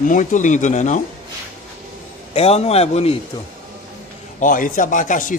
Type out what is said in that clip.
Muito lindo, né não? É ou não é bonito? Ó, esse abacaxi.